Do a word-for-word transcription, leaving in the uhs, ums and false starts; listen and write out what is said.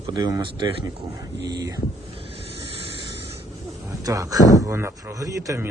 Подивимось техніку її. Так, вона прогріта.